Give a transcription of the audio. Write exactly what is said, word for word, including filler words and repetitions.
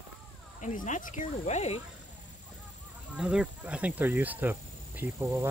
And he's not scared away. No, they're, I think they're used to people a lot.